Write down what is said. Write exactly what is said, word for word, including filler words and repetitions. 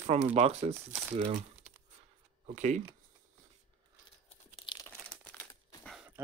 From the boxes, it's uh, okay.